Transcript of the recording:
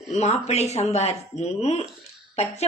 மாப்பிள்ளை சம்பாவும் பச்சை.